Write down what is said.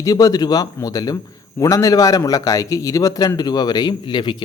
20 രൂപ മുതലും ഗുണനിലവാരമുള്ള കായ്ക്ക് 22 രൂപ വരെയും ലഭിക്കും.